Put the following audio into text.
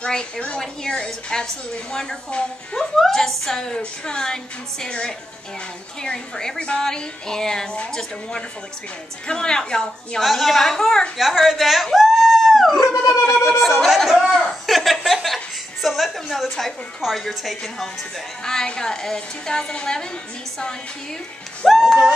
Great. Everyone here is absolutely wonderful. Just so kind, considerate, and caring for everybody, and just a wonderful experience. Come on out, y'all. Y'all need to buy a car. Y'all heard that? Woo! So let them know the type of car you're taking home today. I got a 2011 Nissan Cube. Okay.